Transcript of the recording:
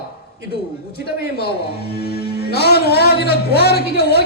ಇದು ಉಚಿತವೇ ಮಾವ? ನಾನು ಆ ದಿನ ದ್ವಾರಕೆಗೆ ಹೋಗಿ.